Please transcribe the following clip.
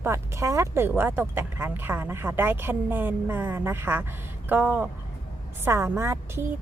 พอดแคสต์หรือว่าตกแต่งร้านค้านะคะ ได้คะแนนมานะคะ ก็ สามารถที่